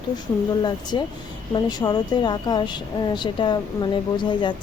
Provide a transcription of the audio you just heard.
সুন্দর লাগছে, মানে শরতের আকাশ সেটা মানে বোঝাই যাচ্ছে।